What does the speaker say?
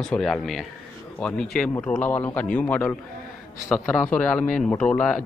100 रियाल में है। और नीचे मोटोरोला वालों का न्यू मॉडल 1700 रियाल में, मोटोरोला।